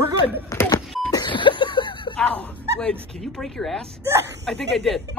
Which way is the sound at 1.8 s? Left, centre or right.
Left.